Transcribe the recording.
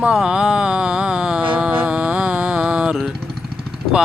আমার।